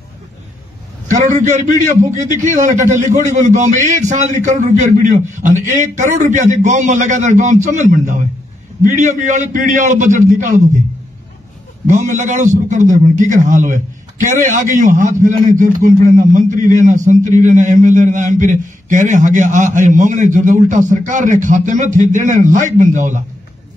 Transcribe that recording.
करोड़ रुपया री बीड़ियां फूकी दिखी थाने कठे लिखोड़ी कोनी गांव में, 1 साल री करोड़ रुपया री बीड़ियां, अने 1 करोड़ रुपया थे गांव में लगा दे, गांव चमन बन जावे। बीड़िया वालो बजट निकाल दो थे, गांव में लगाणो शुरू कर दे, पण कीकर हाल होवे। केरे आगे यूं हाथ फैलाने जरूरत कोनी पड़े, ना मंत्री रे, ना संतरी रे, ना एमएलए रे, ना एमपी रे, केरे आगे आ मांगने जरूरत, उल्टा सरकार रे खाते में थे देने लायक बन जाओला।